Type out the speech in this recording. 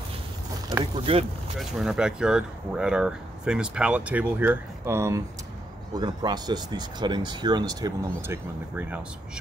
I think we're good. Guys, we're in our backyard. We're at our famous pallet table here. We're gonna process these cuttings here on this table, and then we'll take them in the greenhouse.